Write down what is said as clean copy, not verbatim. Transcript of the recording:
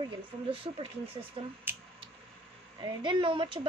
From the Super King system. And I didn't know much about.